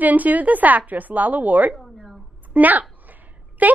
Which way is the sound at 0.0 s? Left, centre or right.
Right.